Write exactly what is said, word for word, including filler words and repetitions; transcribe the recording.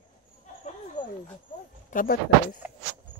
Tá pra trás.